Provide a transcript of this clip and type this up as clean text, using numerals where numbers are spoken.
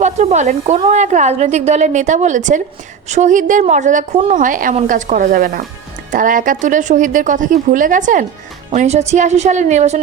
বলেন, কোনো এক রাজনৈতিক দলের নেতা বলেছেন শহীদদের মর্যাদা ক্ষুণ্ণ হয় এমন কাজ করা যাবে না। তারা ৭১-এর শহীদদের কথা কি ভুলে গেছেন? ১৯৮৬ সালের নির্বাচনে।